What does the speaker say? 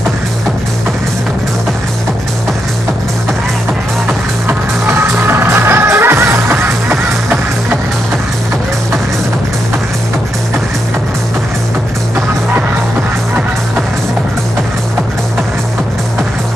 (no speech)